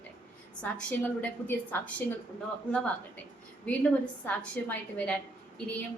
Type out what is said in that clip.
സാക്ഷ്യങ്ങളുടെ പുതിയ സാക്ഷ്യങ്ങൾ ഉളവാകട്ടെ. വീണ്ടും ഒരു സാക്ഷ്യമായിട്ട് വരാൻ ഇനിയും.